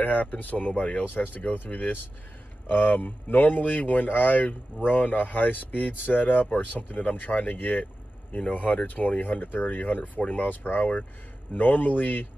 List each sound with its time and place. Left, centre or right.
0.0 s speech: left